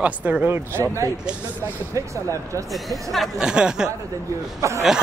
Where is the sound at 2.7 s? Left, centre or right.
Centre.